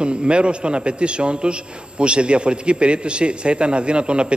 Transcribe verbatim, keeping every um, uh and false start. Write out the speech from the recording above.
Μέρος των απαιτήσεών τους που σε διαφορετική περίπτωση θα ήταν αδύνατο να πετύχουν.